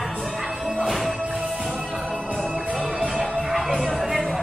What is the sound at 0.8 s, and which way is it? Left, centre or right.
Music, centre.